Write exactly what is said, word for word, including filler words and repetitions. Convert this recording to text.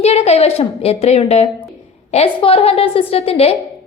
ഇന്ത്യയുടെ കൈവശം എത്രയുണ്ട്? S four hundred സിസ്റ്റത്തിന്റെ.